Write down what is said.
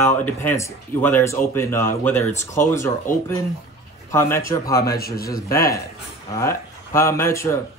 Now it depends whether it's open, whether it's closed or open. Pyometra is just bad. All right, Pyometra.